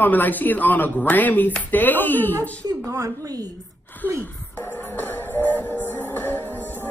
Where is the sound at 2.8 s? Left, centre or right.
Right.